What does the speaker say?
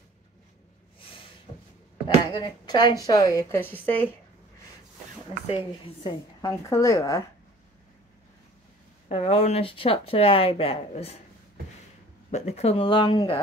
Right, I'm going to try and show you because you see, let me see if you can see. On Kahlua, her owner's chopped her eyebrows, but they come longer.